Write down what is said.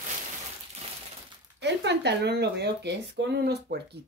El pantalón lo veo que es con unos puerquitos.